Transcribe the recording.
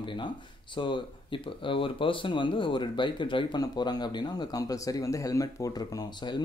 அப்படின்னா, ஸோ இப்போ ஒரு பர்சன் வந்து ஒரு பைக்கை ட்ரைவ் பண்ண போகிறாங்க அப்படின்னா அவங்க கம்பல்சரி வந்து ஹெல்மெட் போட்டிருக்கணும். So helmet.